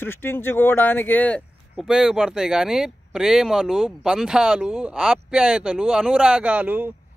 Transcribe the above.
సృష్టించుకోవడానికే ఉపయోగపడతాయి. కానీ ప్రేమలు, బంధాలు, ఆప్యాయతలు, అనురాగాలు.